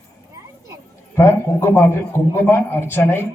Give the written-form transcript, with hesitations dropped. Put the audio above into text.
இப்ப குங்கும அர்ச்சனை.